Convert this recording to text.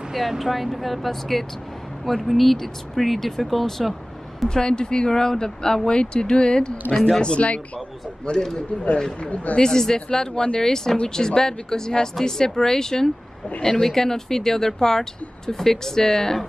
They are trying to help us get what we need. It's pretty difficult, so I'm trying to figure out a way to do it. And it's like, this is the flat one there is, and which is bad because it has this separation and we cannot fit the other part to fix the